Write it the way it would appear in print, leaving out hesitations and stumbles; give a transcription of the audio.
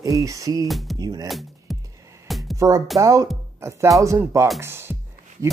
AC unit. For about $1,000, you